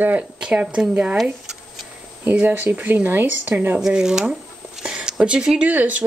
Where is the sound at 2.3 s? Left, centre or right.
Right.